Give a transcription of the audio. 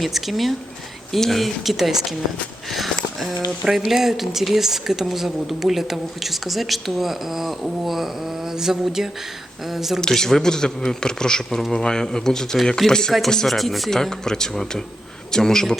Немецкими и китайскими проявляют интерес к этому заводу. Более того, хочу сказать, что о заводе за рубежом. Тобто ви будете, перепрошую, перебиваю, будете як Привлекать інвестиції. посередник, так, працювати в цьому, щоб